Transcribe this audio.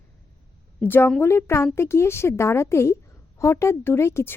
জঙ্গলের প্রান্তে গিয়ে সে দাঁড়াতেই হঠাৎ দূরে কিছু।